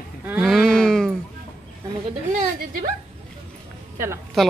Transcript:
ହଁ। ନମ କରିଦେବୁ ନା ଜେଜେମା? ଚାଲ। ଚାଲ।